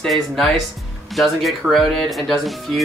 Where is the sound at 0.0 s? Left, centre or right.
Centre.